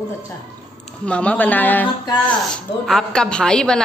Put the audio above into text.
बहुत अच्छा। मामा बनाया है, आपका भाई बना।